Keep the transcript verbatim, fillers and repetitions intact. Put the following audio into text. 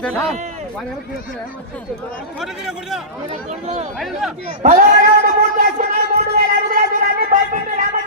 పదవ రౌండ్ పూర్తి చేసుకున్నాయి. మూడు వేల అడుగుల దూరాన్ని బయటికి.